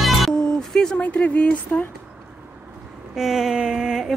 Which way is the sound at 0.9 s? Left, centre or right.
Centre.